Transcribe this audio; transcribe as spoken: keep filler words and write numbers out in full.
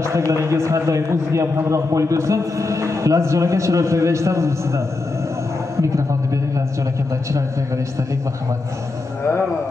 Istaklaringiz har doim o'ziga ham hamroh bo'lib yursin. Lazizjon aka, chiroyli tilaklar eshitamiz sizdan. Mikrofonni bering, Lazizjon akamdan chiroyli tilaklar eshitaylik, marhamat.